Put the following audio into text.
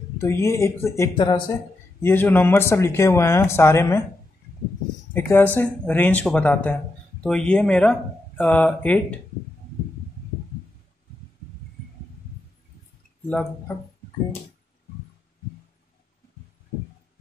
तो ये एक तरह से ये जो नंबर सब लिखे हुए हैं सारे में एक तरह से रेंज को बताते हैं। तो ये मेरा 8 लगभग।